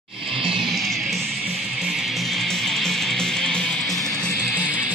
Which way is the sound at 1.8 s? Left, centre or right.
Centre.